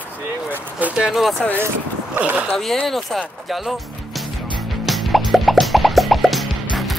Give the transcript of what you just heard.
Sí, güey. Ahorita ya no vas a ver. Pero está bien, o sea, ya lo...